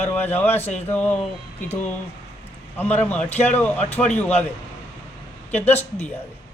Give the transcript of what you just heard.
કરવા જવા છે તો કીધું અમારામાં અઠવાડિયું આવે કે 10 દી આવે.